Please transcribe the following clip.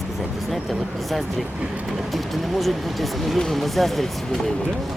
Сказати, знаєте, от заздрить ті, хто не можуть бути сміливими, заздрять сміливим.